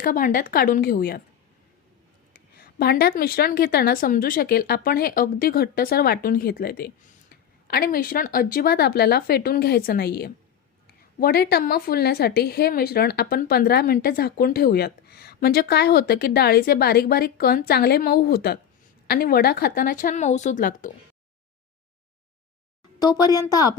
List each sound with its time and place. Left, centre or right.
0.0 s speech: left
2.3 s a woman's voice: left
23.0 s a woman's voice: centre